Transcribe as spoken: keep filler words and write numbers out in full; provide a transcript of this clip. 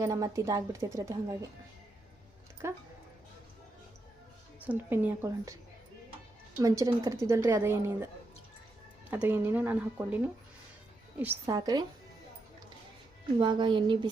ಮತ್ತೆ ಇದಾಗ್ಬಿಡ್ತೈತ್ರಿ ಅದು. ಹಾಗಾಗಿ ಅದಕ್ಕೆ ಸ್ವಲ್ಪ ಎಣ್ಣೆ ಹಾಕೊಳ್ಳೋಣ ರೀ. ಮಂಚೂರಿಯನ್ ಕರಿತಿದ್ದಲ್ರಿ, ಅದೇ ಎಣ್ಣೆಯಿಂದ, ಅದೇ ಎಣ್ಣೆನ ನಾನು ಹಾಕ್ಕೊಂಡಿನಿ. ಇಷ್ಟು ಸಾಕ್ರಿ. ಇವಾಗ ಎಣ್ಣೆ ಬಿಸಿ.